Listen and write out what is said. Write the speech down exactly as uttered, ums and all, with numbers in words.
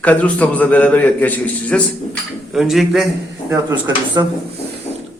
Kadir Ustamızla beraber gerçekleştireceğiz. Öncelikle ne yapıyoruz Kadir Ustam?